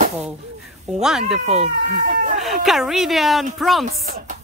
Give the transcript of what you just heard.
Wonderful Caribbean prawns.